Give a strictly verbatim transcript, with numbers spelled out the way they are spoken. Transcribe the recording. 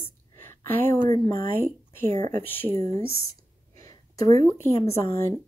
I ordered my pair of shoes through Amazon.